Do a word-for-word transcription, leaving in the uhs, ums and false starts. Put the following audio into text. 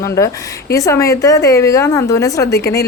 ഈ സമയത്ത് ദേവിക നന്ദുവിനെ ശ്രദ്ധിക്കണില്ല.